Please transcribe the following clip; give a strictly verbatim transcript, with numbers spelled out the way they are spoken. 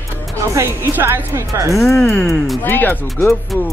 Okay, eat your ice cream first. Mmm, Z got some good food.